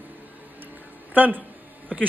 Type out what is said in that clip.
Portanto, aqui